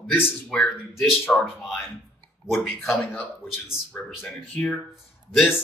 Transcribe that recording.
This is where the discharge line would be coming up, which is represented here. This